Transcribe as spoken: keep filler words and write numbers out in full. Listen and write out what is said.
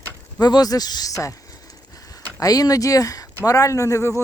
Вивозиш все. А іноді морально не вивозиш.